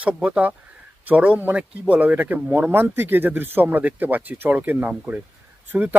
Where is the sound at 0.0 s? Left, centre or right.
Centre.